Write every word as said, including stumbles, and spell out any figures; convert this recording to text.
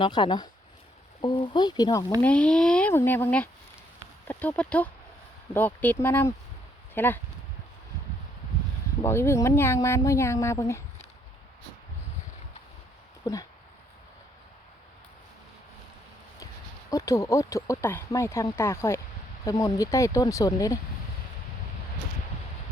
เนาะค่ะเนาะ โอ้ยพี่น้องเบิ่งแน่เบิ่งแน่เบิ่งแน่ ปะโถปะโถ ดอกติดมานำใช่ละ บอกอีบึงมันยางมาบ่ยางมาเบิ่งแน่ คุณน่ะ โอ้โถโอ้โถโอ้ตายไม่ทางตาค่อยค่อยหมุนอยู่ใต้ต้นสนเลยเนี่ย